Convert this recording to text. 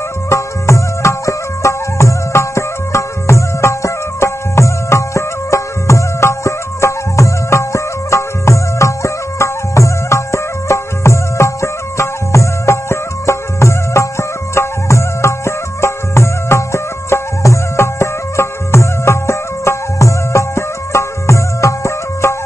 (no speech)